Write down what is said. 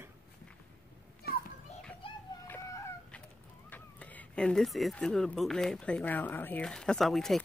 And this is the little bootleg playground out here. That's all we take.